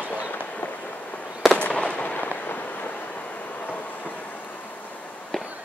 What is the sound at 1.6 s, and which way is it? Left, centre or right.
Fireworks, left.